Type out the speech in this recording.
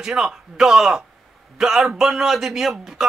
छिन डल। डर बन्न दिने।